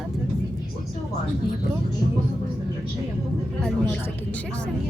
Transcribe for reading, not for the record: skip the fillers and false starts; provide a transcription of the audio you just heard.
У Дніпро. Альмор закінчився.